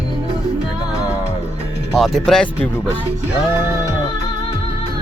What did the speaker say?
А, ти приспів любиш? Я.